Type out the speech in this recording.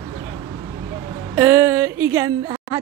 Igen, hát.